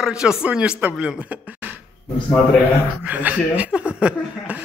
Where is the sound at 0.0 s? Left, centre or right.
Centre.